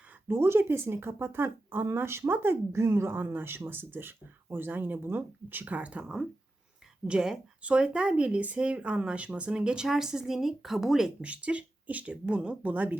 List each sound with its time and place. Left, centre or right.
0.3 s speech: right; by 11.1 s centre
11.2 s speech: centre